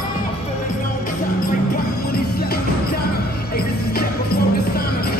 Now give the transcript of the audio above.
I'm feeling on top like Pac when he slept with Madonna. Hey, this is death before dishonor.